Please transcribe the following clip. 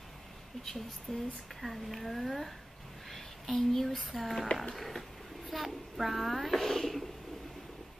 which is this color, and use a flat brush.